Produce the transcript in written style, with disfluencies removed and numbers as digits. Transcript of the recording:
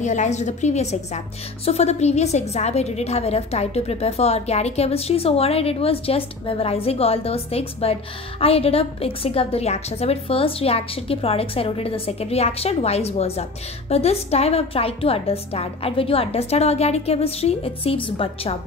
Realized in the previous exam. So for the previous exam, I didn't have enough time to prepare for organic chemistry. So what I did was just memorizing all those things, but I ended up mixing up the reactions. I mean, first reaction ki products I wrote it in the second reaction, vice versa. But this time I'm trying to understand, and when you understand organic chemistry, it seems much.